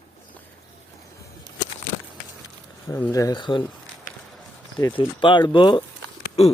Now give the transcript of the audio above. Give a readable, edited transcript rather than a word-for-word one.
আমরা এখন তেঁতুল পাড়বো।